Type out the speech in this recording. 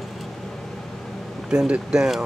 Bend it down.